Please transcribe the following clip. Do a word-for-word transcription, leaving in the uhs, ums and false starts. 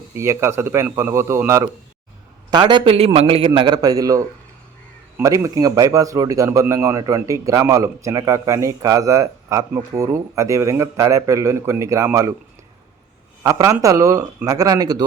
ఈ యొక్క సదుపాయాన్ని పొందబోతూ ఉన్నారు. తాడేపల్లి మంగళగిరి నగర పరిధిలో మరీ ముఖ్యంగా బైపాస్ రోడ్డుకి అనుబంధంగా ఉన్నటువంటి గ్రామాలు చిన్నకాకాని, కాజా, ఆత్మకూరు, అదేవిధంగా తాడేపల్లిలోని కొన్ని గ్రామాలు, ఆ ప్రాంతాల్లో నగరానికి దూరం.